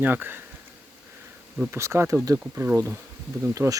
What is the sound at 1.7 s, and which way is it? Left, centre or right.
Speech, right.